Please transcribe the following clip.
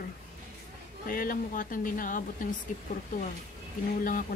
Kaya lang mukha hindi naaabot ng skip 4 to ah. Kinulang ako.